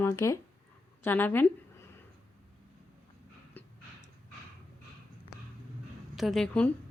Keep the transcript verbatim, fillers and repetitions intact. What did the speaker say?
আমাকে জানাবেন। তো দেখুন।